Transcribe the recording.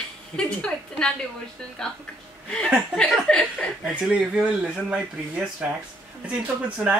जो इतना डिवोशनल काम कर। Actually, if you will listen my previous tracks, अच्छा इनको कुछ सुनाया।